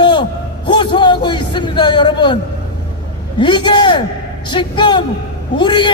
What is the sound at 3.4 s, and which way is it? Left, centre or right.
A man's voice, centre.